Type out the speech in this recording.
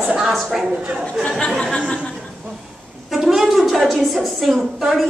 An ice scramble judge. The community judges have seen 30.